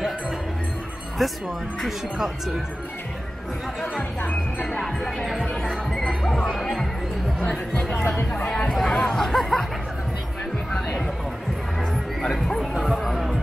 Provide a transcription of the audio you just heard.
This one, kushikatsu.